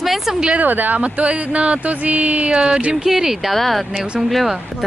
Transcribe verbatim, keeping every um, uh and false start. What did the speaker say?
Мен съм гледала, да, ама той е на този а, Джим Кери. Да, да, него съм гледала.